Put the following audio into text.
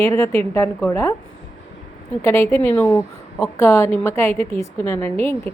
రేర్గా తింటాను కూడా. ఇక్కడైతే నేను ఒక్క నిమ్మకాయ అయితే తీసుకున్నానండి. ఇంక.